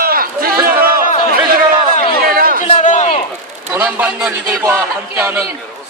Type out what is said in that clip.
퇴진하라! 퇴진하라! 고난받는 이들과 함께하는.